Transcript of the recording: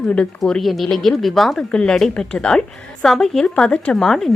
கோரிய நிலையில் விவாதங்கள் நடைபெற்றதால் சபையில் பதற்றமான